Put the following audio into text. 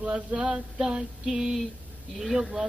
Глаза такие, ее глаза.